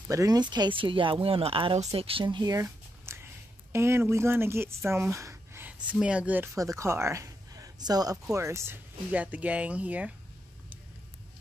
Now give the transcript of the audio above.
But in this case here, y'all, we're on the auto section here. And we're gonna get some smell good for the car. So, of course, you got the gang here.